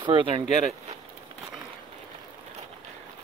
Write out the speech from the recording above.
Further and get it.